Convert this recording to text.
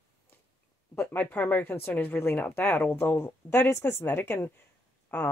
But my primary concern is really not that, although that is cosmetic and